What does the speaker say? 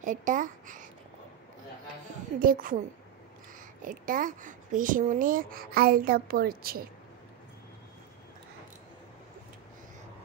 এটা দেখুন, এটা পিসিমণি আলতা পরছে।